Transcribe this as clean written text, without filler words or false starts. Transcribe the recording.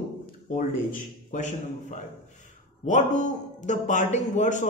old age. Question number 5. What do the parting words